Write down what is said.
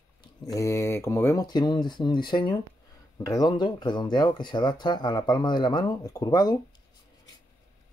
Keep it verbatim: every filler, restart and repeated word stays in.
Eh, como vemos, tiene un, un diseño redondo, redondeado, que se adapta a la palma de la mano, es curvado.